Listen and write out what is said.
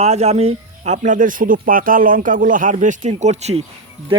আজ আমি আপনাদের শুধু পাকা লঙ্কাগুলো হারভেস্টিং করছি।